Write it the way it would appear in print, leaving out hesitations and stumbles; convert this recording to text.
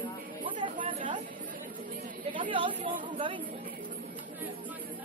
¿Vos te vas a jugar atrás? Te cambio a vos y vamos con Gaby.